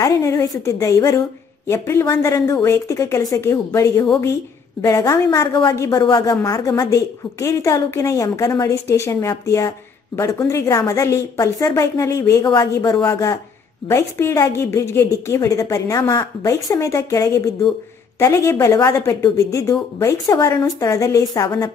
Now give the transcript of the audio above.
ಕಾರ್ಯನಿರ್ವಹಿಸುತ್ತಿದ್ದ ಇವರು ಏಪ್ರಿಲ್ 1ರಂದು ವೈಯಕ್ತಿಕ ಕೆಲಸಕ್ಕೆ ಹುಬ್ಬಳ್ಳಿಗೆ ಹೋಗಿ ಬೆಳಗಾವಿ ಮಾರ್ಗವಾಗಿ ಬರುವಾಗ ಮಾರ್ಗ ಮಧ್ಯೆ ಹುಕ್ಕೇರಿ ತಾಲೂಕಿನ ಯಮಕನಮರಡಿ ಸ್ಟೇಷನ್ ವ್ಯಾಪ್ತಿಯ ಬಡಕುಂದ್ರಿ ಗ್ರಾಮದಲ್ಲಿ ಪಲ್ಸರ್ ಬೈಕ್ನಲ್ಲಿ ವೇಗವಾಗಿ ಬರುವಾಗ ಬೈಕ್ ಸ್ಪೀಡ್ ಆಗಿ ಬ್ರಿಡ್ಜ್ಗೆ ಡಿಕ್ಕಿ ಹೊಡೆದ ಪರಿಣಾಮ ಬೈಕ್ ಸಮೇತ ಕೆಳಗೆ ಬಿದ್ದು ತಲೆಗೆ ಬಲವಾದ ಪೆಟ್ಟು ಬಿದ್ದಿದ್ದು ಬೈಕ್ ಸವಾರನು ಸ್ಥಳದಲ್ಲೇ ಸಾವನ್ನಪ್ಪಿದ್ದಾನೆ.